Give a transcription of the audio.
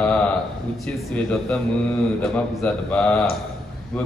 ဦးချစ်ဆွေ ဒေါ်သက်မူ ဓမ္မပူဇာတပါး၊ ဝ